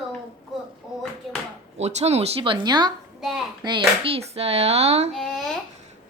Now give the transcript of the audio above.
50원. 5,050원요? 네. 네, 여기 있어요. 네.